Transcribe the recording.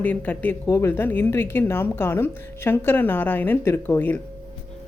கட்டிய கோவில் தான் இன்றைக்கு நாம் காணும் சங்கர நாராயணன் திருக்கோயில்.